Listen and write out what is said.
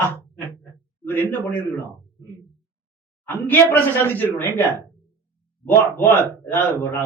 இவர் என்ன பண்ணிருக்கணும்? அங்கேயே பிரஸ் சந்திச்சிருக்கணும். எங்க அதாவது.